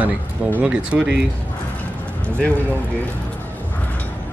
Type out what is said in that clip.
But we're gonna get two of these, and then we're gonna get.